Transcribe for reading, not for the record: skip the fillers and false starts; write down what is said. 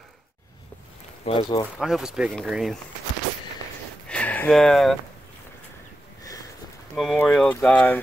Might as well. I hope it's big and green. Yeah. Memorial dime.